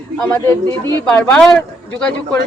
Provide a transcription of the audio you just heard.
আমাদের দিদি বারবার যোগাযোগ করে।